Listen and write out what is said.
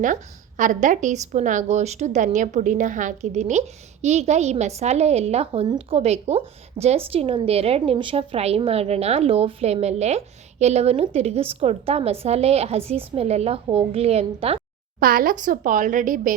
ಅರ್ಧ tea spoon ಆಗುವಷ್ಟು ಧನಿಯಾ ಪುಡಿನ ಹಾಕಿದ್ದೀನಿ. ಈಗ ಈ ಮಸಾಲೆ ಎಲ್ಲ ಹೊಂದ್ಕೋಬೇಕು. ಜಸ್ಟ್ ಇನ್ನೊಂದು 2 ನಿಮಿಷ ಫ್ರೈ ಮಾಡೋಣ ಲೋ ಫ್ಲೇಮಲ್ಲೇ. ಎಲ್ಲವನ್ನು ತಿರುಗಿಸ್ಕೊಡ್ತಾ ಮಸಾಲೆ ಹಸಿ ಸ್ಮೆಲ್ಲೆಲ್ಲ ಹೋಗಲಿ ಅಂತ. ಪಾಲಕ್ ಸೊಪ್ಪು ಆಲ್ರೆಡಿ.